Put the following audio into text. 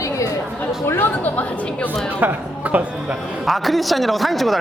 이게 올려놓은 것만 챙겨봐요. 고맙습니다. 아, 크리스찬이라고 사진 찍어달라.